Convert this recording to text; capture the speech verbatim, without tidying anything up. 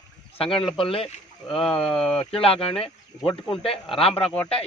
ಸಂಗಣ್ಣಪಲ್ಲಿ, ಕೀಳಾಗಣೆ, ಗೊಟ್ಟಕುಂಟೆ, ರಾಮರಾಕೋಟೆ.